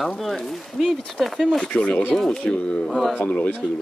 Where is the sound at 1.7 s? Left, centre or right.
Left.